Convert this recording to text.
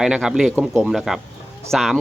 นะครับ เลขกลมๆนะครับ3